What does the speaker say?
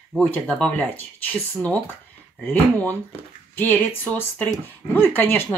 Будете добавлять чеснок, лимон, перец острый. Ну и, конечно